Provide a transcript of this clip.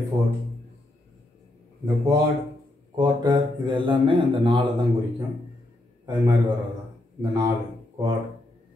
4. இந்த quad, quarter இது எல்லாமே அந்த 4 தான் குறிக்கும். அது மாதிரி வர்றது தான் இந்த 4 குவாட்.